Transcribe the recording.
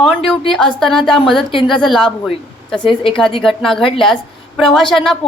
On duty असताना त्या मदत केंद्राचा लाभ होईल. तसेच एखादी घटना घडल्यास प्रवाशांना.